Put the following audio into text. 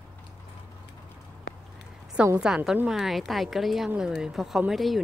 สงสารต้นไม้ตายเกลี้ยงเลย เพราะเขาไม่ได้อยู่